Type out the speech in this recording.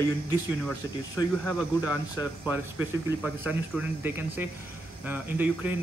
This university. So you have a good answer for specifically Pakistani student. They can say in the Ukraine.